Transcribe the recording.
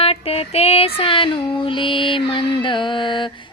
वाटते सानुले मंद.